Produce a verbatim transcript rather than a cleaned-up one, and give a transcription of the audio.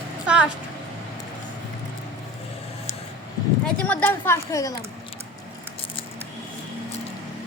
First, ইতিমধ্যে আমি first হয়ে গেলাম।